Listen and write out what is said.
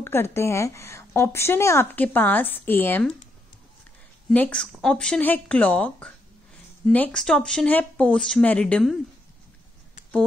करते हैं। ऑप्शन है आपके पास AM, next option है clock, next option है पोस्ट मेरिडियम।